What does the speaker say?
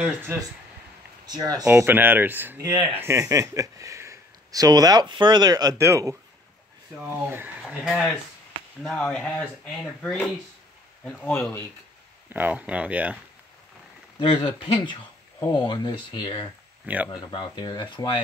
There's just open headers. Yes. So without further ado. So it has antifreeze and oil leak. Oh, well, yeah. There's a pinch hole in this here. Yep. Like about there. That's why.